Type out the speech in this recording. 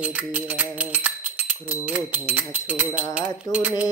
दिया। क्रोध न छोड़ा तूने।